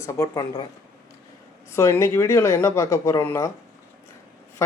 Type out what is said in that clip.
Support பண்ணுறேன். So இன்றைக்கி வீடியோவில் என்ன பார்க்க போகிறோம்னா,